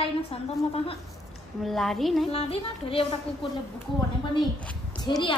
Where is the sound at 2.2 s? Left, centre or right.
Left.